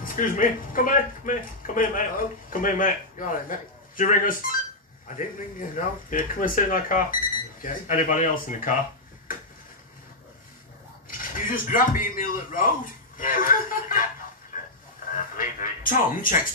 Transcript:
Excuse me. Come here, come here, come here, mate. Hello? Come here, mate. You alright, mate? Did you ring us? I didn't ring you, no. Yeah, come and sit in that car. Okay. Anybody else in the car? You just grabbed me in the middle of the road. Yeah, Tom checks.